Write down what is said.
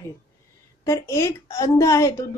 तर एक अंध आहे तो.